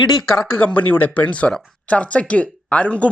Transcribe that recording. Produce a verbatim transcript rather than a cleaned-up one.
D കറക്ക് കമ്പനിയുടെ പെൺസ്വരം. ചർച്ചയ്ക്ക് അരുൺകുമാർ.